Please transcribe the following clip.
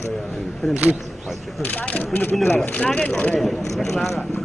కొంచెం.